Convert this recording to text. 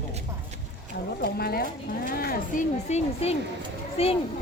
เอารถออกมาแล้ว ซิ่งซิ่งซิ่งซิ่ง